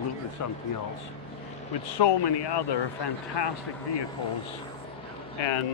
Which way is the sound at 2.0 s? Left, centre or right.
Left.